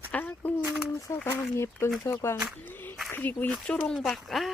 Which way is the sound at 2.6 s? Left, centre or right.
Left.